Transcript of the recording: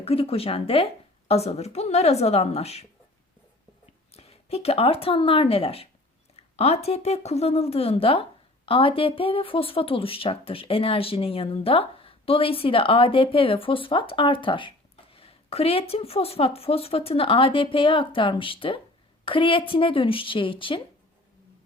Glikojen de azalır. Bunlar azalanlar. Peki artanlar neler? ATP kullanıldığında ADP ve fosfat oluşacaktır enerjinin yanında. Dolayısıyla ADP ve fosfat artar. Kreatin fosfat fosfatını ADP'ye aktarmıştı. Kreatine dönüşeceği için.